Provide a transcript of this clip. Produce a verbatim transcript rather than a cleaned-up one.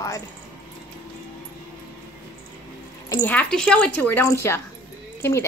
And you have to show it to her, don't you? Give me this.